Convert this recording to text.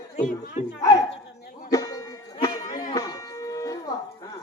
ఏయ్!